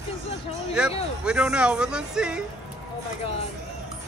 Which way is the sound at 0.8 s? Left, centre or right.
Centre.